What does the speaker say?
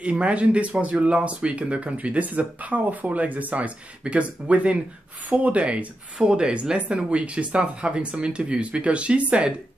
Imagine this was your last week in the country. This is a powerful exercise because within 4 days, 4 days, less than a week, she started having some interviews because she said,